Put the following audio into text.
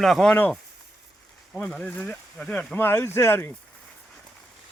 નાખવાનો. અમે મારે અડધમાં આવ્યું જ છે યાર.